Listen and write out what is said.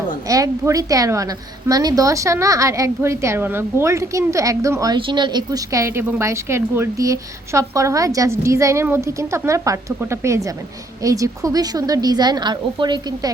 1 ভরি 13 আনা, মানে 10 আনা আর 1 ভরি 13 আনা। গোল্ড কিন্তু একদম অরিজিনাল 21 ক্যারেট এবং 22 ক্যারেট গোল্ড দিয়ে সব করা হয়। জাস্ট ডিজাইনের মধ্যে কিন্তু আপনারা পার্থক্যটা পেয়ে যাবেন। এই যে খুবই সুন্দর ডিজাইন, আর ওপরে কিন্তু।